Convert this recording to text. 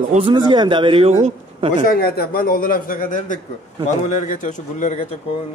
O'zimizga ham доверие yo'q-u. O'shanga aytyapman, oldin ham shunaqa derdik-ku. Mana ulargacha, o'sha gullargacha.